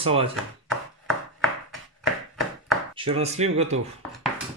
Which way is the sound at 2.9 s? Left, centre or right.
Centre.